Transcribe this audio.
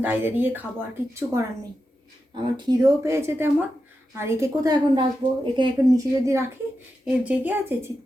দাঁড়িয়ে দাঁড়িয়ে খাবো, আর কিচ্ছু করার নেই। আমার খিদেও পেয়েছে তেমন। আর একে কোথায় এখন রাখবো? একে এখন নিচে যদি রাখি, এ জেগে আছে।